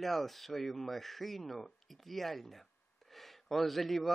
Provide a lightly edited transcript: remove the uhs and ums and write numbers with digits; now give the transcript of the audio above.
Свою машину идеально. Он заливал.